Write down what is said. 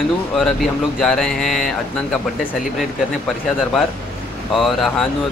और अभी हम लोग जा रहे हैं अदनान का बर्थडे सेलिब्रेट करने परसिया दरबार। और हानू।